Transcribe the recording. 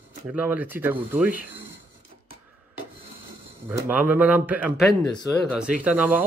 Mittlerweile zieht er gut durch. Machen, wenn man am Pennen ist, ne? Da sehe ich dann aber